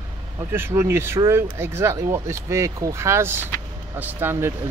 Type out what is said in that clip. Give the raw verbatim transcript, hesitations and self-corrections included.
I'll just run you through exactly what this vehicle has as standard and